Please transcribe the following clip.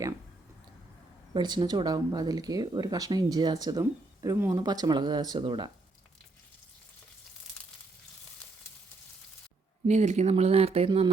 വെളിച്ചെണ്ണ ചൂടാകുമ്പോൾ അതിലേക്ക് ഒരു കഷ്ണം ഇഞ്ചി ചതച്ചതും ഒരു 3 പച്ചമുളക് ചതച്ചതും ഇടാം. ഇനി ഇതിലേക്ക് നമ്മൾ നേരത്തെ.